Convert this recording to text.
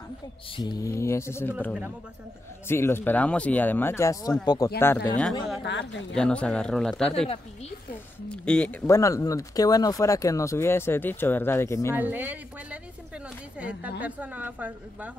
Sí, ese es el problema. Sí, lo esperamos y además ya es un poco tarde, ya. Ya nos agarró la tarde. Y bueno, qué bueno fuera que nos hubiese dicho, ¿verdad? De que miren. A Lady, pues Lady siempre nos dice, tal persona va.